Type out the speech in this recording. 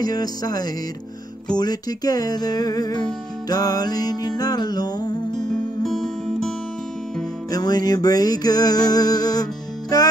Your side. Pull it together, darling, you're not alone. And when you break up,